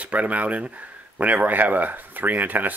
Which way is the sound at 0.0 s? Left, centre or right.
Right.